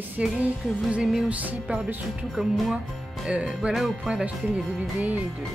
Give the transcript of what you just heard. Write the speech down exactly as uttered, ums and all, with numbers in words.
Séries que vous aimez aussi par-dessus tout comme moi, euh, voilà, au point d'acheter les D V D et de